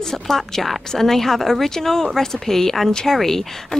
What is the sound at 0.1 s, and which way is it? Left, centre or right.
Speech, centre.